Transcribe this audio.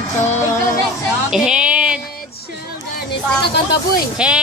Head. Shoulder, knees. Ikaw kanta, boy. Head.